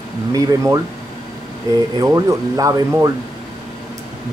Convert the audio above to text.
Mi bemol, eolio, la bemol.